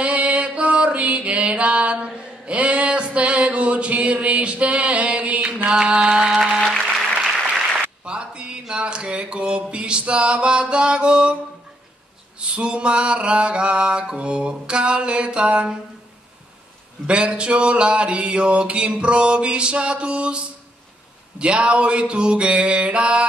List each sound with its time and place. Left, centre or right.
0.0 s mantra: right
5.7 s mantra: right
8.0 s mantra: right
12.4 s mantra: right
17.0 s mantra: right